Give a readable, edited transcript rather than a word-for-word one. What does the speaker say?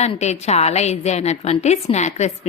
అంటే చాలా ఈజీ అయినటువంటి స్నాక్ రెసిపీ.